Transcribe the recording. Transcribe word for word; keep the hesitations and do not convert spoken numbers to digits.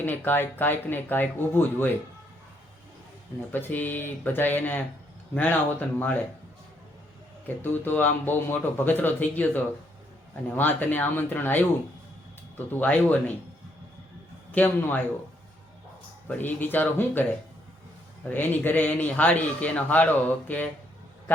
ને કાંઈક કાંઈક ને કાંઈક ઊભું જ હોય. અને પછી બધા એને મેણા હોતન માળે કે તું તો આમ બહુ મોટો ભગતરો થઈ ગયો હતો અને વાં તને આમંત્રણ આવ્યું તો તું આવ્યો નહીં, કેમ ન આવ્યો? પણ એ બિચારો શું કરે હવે? એની ઘરે એની હાડી કે એનો હાડો કે.